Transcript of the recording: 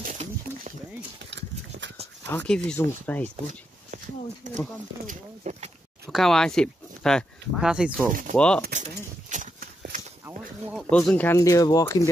I'll give you some space, but Oh, we should have gone through it. Look how I sit path is for what? I want to walk. Buzz and Candy are walking.